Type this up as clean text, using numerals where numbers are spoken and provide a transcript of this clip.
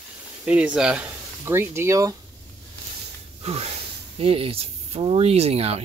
It is a great deal. Whew. It is freezing out.